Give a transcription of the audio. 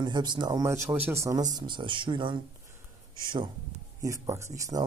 Hepsini almaya çalışırsanız mesela şuyla şu if box ikisini.